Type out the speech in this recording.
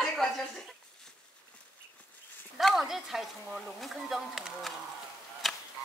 这个就是。老王这菜从我弄坑装从我。